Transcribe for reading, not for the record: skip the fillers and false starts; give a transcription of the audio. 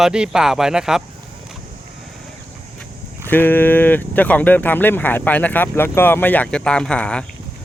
Body เปล่าไปนะครับ คือเจ้าของเดิมทำเล่มหายไปนะครับ แล้วก็ไม่อยากจะตามหา